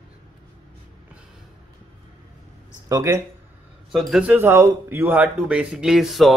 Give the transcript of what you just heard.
Okay, so this is how you had to basically solve.